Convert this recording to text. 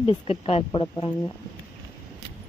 Biscuit colour போட போகிறாங்க.